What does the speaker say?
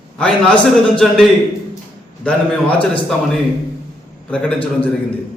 ఆయన ఆశీర్వదించండి, దాన్ని మేము ఆచరిస్తామని ప్రకటించడం జరిగింది.